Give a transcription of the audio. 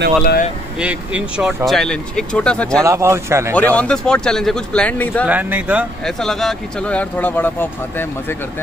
वाला है एक in short challenge, एक छोटा सा वड़ा पाव चैलेंज। और ये on the spot challenge है, कुछ प्लान नहीं था। प्लान नहीं था। ऐसा लगा कि चलो यार थोड़ा वड़ा पाव खाते हैं, मजे करते हैं।